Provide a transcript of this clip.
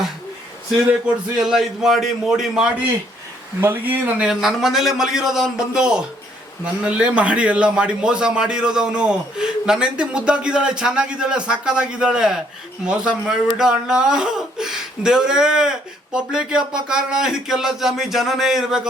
ಸೀರೆ ಕೊಡಿಸಿ ಎಲ್ಲ ಇದು ಮಾಡಿ ಮೋಡಿ ಮಾಡಿ ಮಲಗಿ ನನ್ನ ಮನೇಲೇ ಮಲಗಿರೋದು ಅವ್ನು ಬಂದು ನನ್ನಲ್ಲೇ ಮಾಡಿ ಎಲ್ಲ ಮಾಡಿ ಮೋಸ ಮಾಡಿರೋದು ಅವನು. ನನ್ನ ಹೆಂಡತಿ ಮುದ್ದಾಗಿದ್ದಾಳೆ, ಚೆನ್ನಾಗಿದ್ದಾಳೆ, ಸಕ್ಕದಾಗಿದ್ದಾಳೆ, ಮೋಸ ಮಾಡಿಬಿಟ್ಟ ಅಣ್ಣ. ದೇವ್ರೇ, ಪಬ್ಲಿಕ್ ಅಪ್ಪ ಕಾರಣ ಇದಕ್ಕೆಲ್ಲ ಸ್ವಾಮಿ, ಜನನೇ ಇರ್ಬೇಕು.